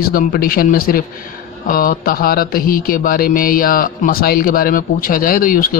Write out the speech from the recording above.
Competition में सिर्फ तहारत ही के बारे में या मसाइल के बारे में पूछा जाए तो ये उसके।